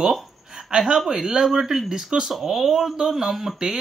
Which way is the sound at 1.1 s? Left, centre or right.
Centre.